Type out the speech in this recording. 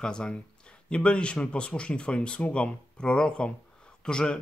Kazań. Nie byliśmy posłuszni Twoim sługom, prorokom, którzy